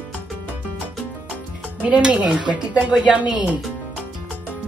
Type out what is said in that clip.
Miren, mi gente, aquí tengo ya mi